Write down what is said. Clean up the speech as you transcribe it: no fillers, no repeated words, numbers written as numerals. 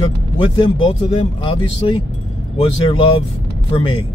Took with them, both of them, obviously, was their love for me.